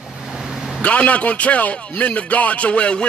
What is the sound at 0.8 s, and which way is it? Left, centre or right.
A man's voice, left.